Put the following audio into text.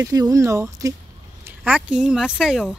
Rio Norte, aqui em Maceió.